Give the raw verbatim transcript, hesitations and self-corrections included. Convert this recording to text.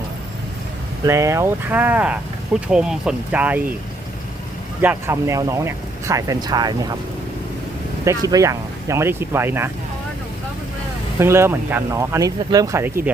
แล้วถ้าผู้ชมสนใจ อยากทำแนวน้องเนี่ย ขายแฟรนไชส์ไหมครับ ได้คิดไว้ยังยังไม่ได้คิดไว้นะ เพราะว่าหนูก็เพิ่งเริ่ม เพิ่งเริ่มเหมือนกันเนาะ อันนี้เริ่มขายได้กี่เดือน